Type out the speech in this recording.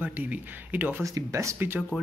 TV. It offers the best picture quality.